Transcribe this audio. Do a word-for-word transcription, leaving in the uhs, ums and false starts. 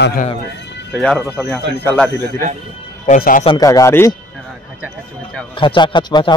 तैयार हो सब यहाँ से निकल रहा है धीरे धीरे। प्रशासन का गाड़ी खचा खच बचा खचा खच बचा।